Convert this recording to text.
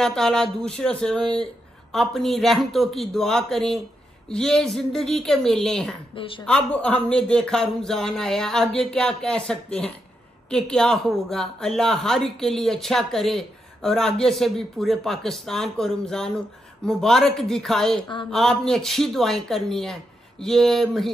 ताला दूसरे से अपनी रहमतों की दुआ करें। ये ज़िंदगी के मेले हैं। अब हमने देखा रमज़ान आया, आगे क्या कह सकते हैं कि क्या होगा। अल्लाह हर एक के लिए अच्छा करे और आगे से भी पूरे पाकिस्तान को रमज़ान मुबारक दिखाए। आपने अच्छी दुआएं करनी है। ये।